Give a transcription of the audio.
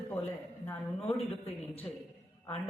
போல நான் உன்னோடு இருப்பேன் என்று.